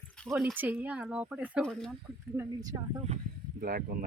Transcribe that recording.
ఓ నీ చెయ్యి లోపల ఏదో ఉందనుకుంటున్నా, నీ షాడో. బ్లాక్ ఉంది.